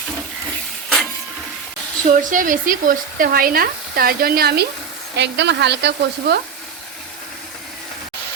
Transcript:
সর্ষে বেশি কষতে হয় না, তার জন্য আমি একদম হালকা কষবো।